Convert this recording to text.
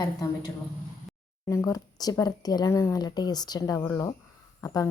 പരത്താൻ പറ്റുള്ളൂ. ഞാൻ കുറച്ച് പരത്തിയാലാണ് നല്ല ടേസ്റ്റ് ഉണ്ടാവുള്ളൂ. അപ്പം.